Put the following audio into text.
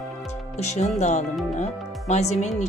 Işığın dağılımını, malzemenin